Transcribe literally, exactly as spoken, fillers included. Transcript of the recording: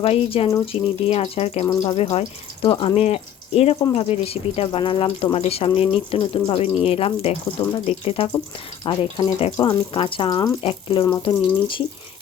সবাই যেন চিনি দিয়ে আচার কেমনভাবে হয়। তো আমি এরকমভাবে রেসিপিটা বানালাম, তোমাদের সামনে নিত্য নতুনভাবে নিয়ে এলাম। দেখো তোমরা দেখতে থাকো। আর এখানে দেখো আমি কাঁচা আম এক কিলোর মতো নিয়ে নিয়েছি।